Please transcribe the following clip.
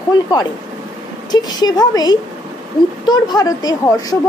দখল করে, ঠিক সেভাবেই উত্তর ভারতে হর্ষবর্ধন।